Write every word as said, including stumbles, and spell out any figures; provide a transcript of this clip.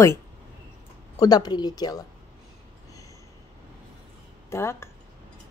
Ой, куда прилетела? Так.